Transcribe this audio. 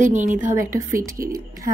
নিয়ে নিতে হবে একটা ফিটকিরি। হ্যাঁ।